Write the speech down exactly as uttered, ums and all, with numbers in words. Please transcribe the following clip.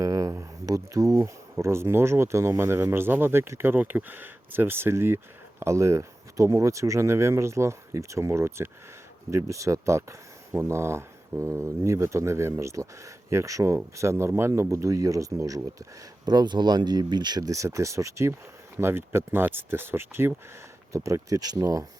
Буду розмножувати. Вона в мене вимерзала декілька років, це в селі, але в тому році вже не вимерзла і в цьому році дивлюся, так, вона е, нібито не вимерзла. Якщо все нормально, буду її розмножувати. Брав з Голландії більше десяти сортів, навіть п'ятнадцяти сортів, то практично.